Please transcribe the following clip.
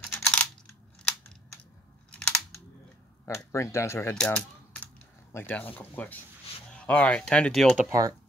Alright, bring the dinosaur head down. Like that, a couple clicks. Alright, time to deal with the part.